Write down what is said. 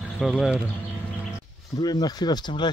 Cholera. Byłem na chwilę w tym lesie.